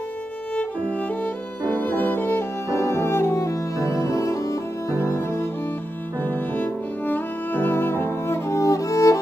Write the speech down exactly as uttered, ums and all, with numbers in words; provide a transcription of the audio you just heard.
(no speech)